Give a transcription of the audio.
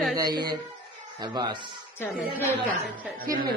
जाइए, बस। चलो ठीक है, फिर।